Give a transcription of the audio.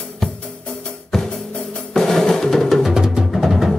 (no speech)